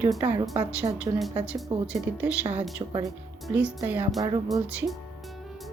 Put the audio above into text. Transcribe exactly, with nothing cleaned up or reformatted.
ভিডিওটা আরও পাঁচ সাতজনের কাছে পৌঁছে দিতে সাহায্য করে। প্লিজ, তাই আবারও বলছি।